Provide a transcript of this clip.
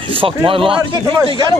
Fuck my life.